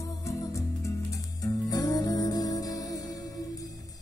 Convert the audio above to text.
(no speech)